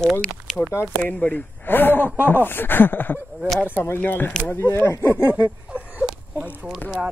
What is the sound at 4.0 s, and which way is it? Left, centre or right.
Speech, left.